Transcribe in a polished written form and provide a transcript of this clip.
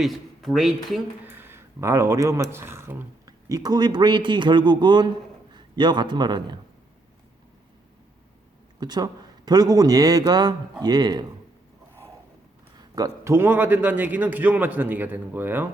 Equilibrating, 말 어려운 말 참. Equilibrating 결국은 얘와 같은 말 아니야. 그쵸? 결국은 얘가 얘예요. 그러니까 동화가 된다는 얘기는 균형을 맞춘다는 얘기가 되는 거예요.